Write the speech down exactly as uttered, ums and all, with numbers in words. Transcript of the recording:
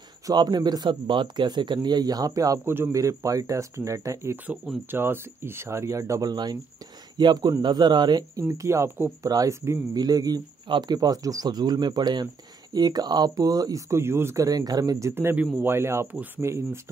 सो आपने मेरे साथ बात कैसे करनी है, यहाँ पे आपको जो मेरे पाई टेस्ट नेट है एक सौ उनचास इशारिया डबल नाइन ये आपको नज़र आ रहे हैं, इनकी आपको प्राइस भी मिलेगी। आपके पास जो फजूल में पड़े हैं, एक आप इसको यूज़ कर रहे हैं, घर में जितने भी मोबाइल हैं आप उसमें इंस्टॉल।